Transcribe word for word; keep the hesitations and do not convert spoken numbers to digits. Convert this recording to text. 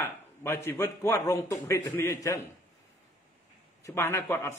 បើជីវិតគាត់រងទុក្ខវេទនាអញ្ចឹង ច្បាស់ណាស់គាត់អត់